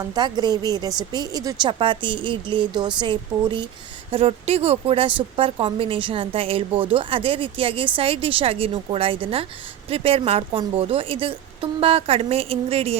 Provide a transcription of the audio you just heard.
ಅಂತ gravy recipe ಇದು. ಚಪಾತಿ, ಇಡ್ಲಿ, ದೋಸೆ, ಪೂರಿ, ರೊಟ್ಟಿಗೂ ಕೂಡ ಸೂಪರ್ ಕಾಂಬಿನೇಷನ್ ಅಂತ ಹೇಳ್ಬೋದು. ಅದೇ ರೀತಿಯಾಗಿ ಸೈಡ್ ಡಿಶ್ ಆಗಿಯೂ ಕೂಡ ಇದನ್ನು ಪ್ರಿಪೇರ್ ಮಾಡ್ಕೊಳ್ಬೋದು. ಇದು ತುಂಬ ಕಡಿಮೆ ಇಂಗ್ರೀಡಿಯೆಂಟ್.